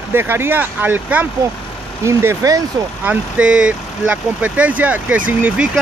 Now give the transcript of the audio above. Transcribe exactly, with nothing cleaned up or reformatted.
Dejaría al campo indefenso ante la competencia que significa.